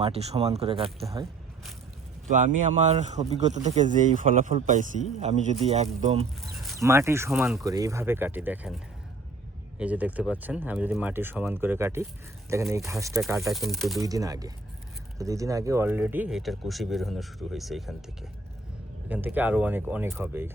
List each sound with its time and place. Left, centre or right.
0.0 s a man's voice: right
2.2 s a man's voice: right
6.4 s a sound: centre
6.7 s speech: centre
13.2 s speech: centre
14.0 s speech: centre
19.0 s speech: centre